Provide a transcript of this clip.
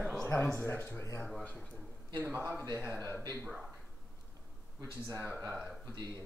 Helen's is next to it, yeah. In Washington. In the Mojave, they had a Big Rock, which is out with the